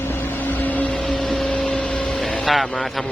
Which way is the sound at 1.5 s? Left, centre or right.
Left.